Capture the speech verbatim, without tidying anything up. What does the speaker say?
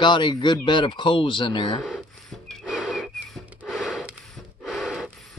Got a good bed of coals in there.